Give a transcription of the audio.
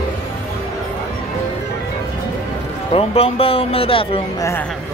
Boom, boom, boom in the bathroom.